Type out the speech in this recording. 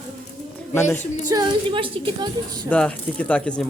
Мене. Що, знімаєш тільки так? Да, тільки так я знімаю.